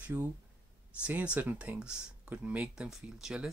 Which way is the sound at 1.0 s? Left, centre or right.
Centre.